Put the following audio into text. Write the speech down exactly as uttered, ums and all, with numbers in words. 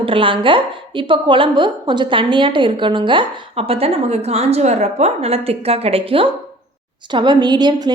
விட்டுறலாங்க. இப்போ குழம்பு கொஞ்சம் தண்ணியாட்டம் இருக்கணுங்க. அப்போ தான் நமக்கு காஞ்சி வர்றப்போ நல்லா திக்காக கிடைக்கும். ஸ்டவ்வை மீடியம் ஃப்ளேம்.